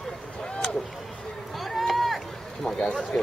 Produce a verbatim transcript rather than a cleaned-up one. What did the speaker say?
Come on, guys. Let's go.